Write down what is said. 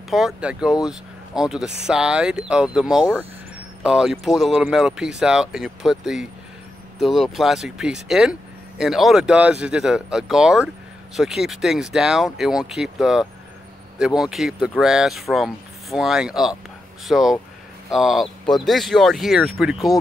Part that goes onto the side of the mower. You pull the little metal piece out and you put the little plastic piece in, and all it does is just a guard, so it keeps things down. It won't keep the grass from flying up. So, but this yard here is pretty cool.